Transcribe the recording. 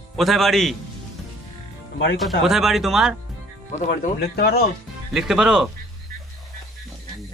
কোথায় বাড়ি? বাড়ি কোথায়? কোথায় বাড়ি তোমার? কত বাড়ি তোমার? লিখতে পারো? লিখতে পারো?